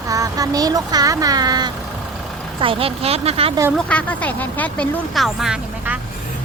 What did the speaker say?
คันนี้ลูกค้ามา ใส่แทนแคสนะคะ เดิมลูกค้าก็ใส่แทนแคสเป็นรุ่นเก่ามาเห็นไหมคะ